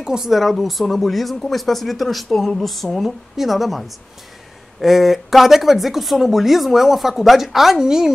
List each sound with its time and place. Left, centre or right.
0.0 s a woman's voice: centre